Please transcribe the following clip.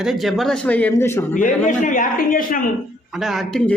అదే జబర్దస్త్ పోయి ఏం చేసినావు? ఏం చేసినాం? యాక్టింగ్ చేసినాము. అంటే యాక్టింగ్.